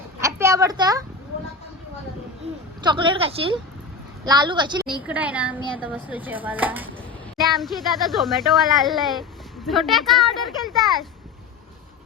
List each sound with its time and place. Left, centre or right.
0.2 s a sound: centre
2.8 s a woman's voice: centre
4.9 s chopping: centre